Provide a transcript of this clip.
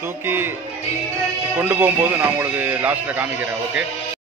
தூக்கி கொண்டு போகும்போது நான் உங்களுக்கு லாஸ்ட்டில் காமிக்கிறேன். ஓகே.